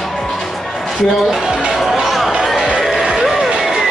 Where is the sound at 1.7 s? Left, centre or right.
Centre.